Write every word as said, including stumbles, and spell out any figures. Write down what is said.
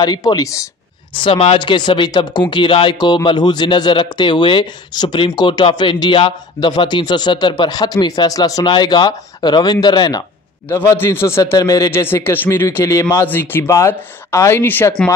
Police. समाज के सभी तबकों की राय को मलहूज़ नज़र रखते हुए supreme court of India दफ़ा तीन सौ सत्तर पर हतमी फैसला सुनाएगा। रविंद्र रैना। दफ़ा तीन सौ सत्तर मेरे जैसे कश्मीरी के लिए माजी की बात, आईनी शक।